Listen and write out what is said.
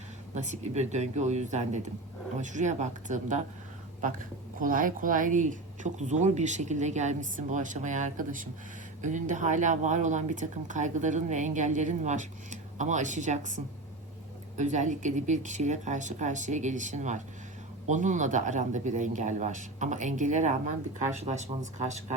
Nasipli bir döngü, o yüzden dedim. Ama şuraya baktığımda bak, kolay kolay değil. Çok zor bir şekilde gelmişsin bu aşamaya arkadaşım. Önünde hala var olan bir takım kaygıların ve engellerin var. Ama aşacaksın. Özellikle de bir kişiyle karşı karşıya gelişin var. Onunla da aranda bir engel var. Ama engele rağmen bir karşılaşmanız, karşı